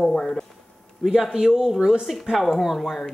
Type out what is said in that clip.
Wired up. We got the old realistic power horn wired.